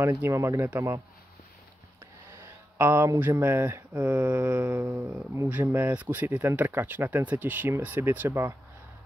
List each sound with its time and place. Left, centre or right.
0.3 s speech: right
2.8 s speech: right
3.2 s mantra: right